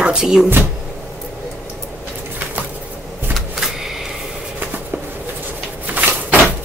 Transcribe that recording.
Out to you.